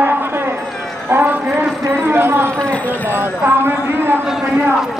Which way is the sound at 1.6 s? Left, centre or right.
Right.